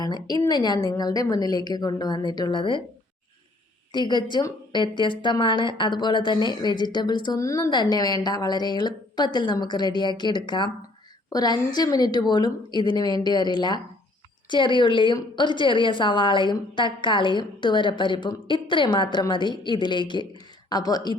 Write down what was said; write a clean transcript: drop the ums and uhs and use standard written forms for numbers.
ഇന്ന് ഞാൻ നിങ്ങളുടെ മുന്നിലേക്ക് കൊണ്ടുവന്നിട്ടുള്ളത്. തികച്ചും വ്യത്യസ്തമാണ്. അതുപോലെ തന്നെ വെജിറ്റബിൾസ് ഒന്നും തന്നെ വേണ്ട, വളരെ എളുപ്പത്തിൽ നമുക്ക് റെഡിയാക്കി എടുക്കാം. ഒരു 5 മിനിറ്റ് പോലും ഇതിന് വേണ്ടി വരില്ല. ചെറിയുള്ളിയും ഒരു ചെറിയ സവാളയും തക്കാളിയും തുവരപ്പരിപ്പും ഇത്രയും മാത്രം മതി ഇതിലേക്ക്. അപ്പോൾ.